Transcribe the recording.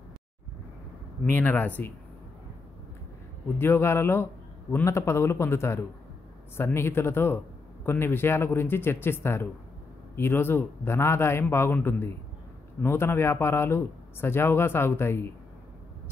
మీనరాశి. ఉద్యోగాలలో ఉన్నత పదవులు పొందుతారు. సన్నిహితులతో కొన్ని విషయాల గురించి చర్చిస్తారు. ఈరోజు ధనాదాయం బాగుంటుంది. నూతన వ్యాపారాలు సజావుగా సాగుతాయి.